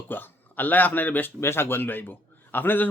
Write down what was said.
আল্লায় আপনারে বেশ বেশ আগুয়ান লইবো। আপনে যে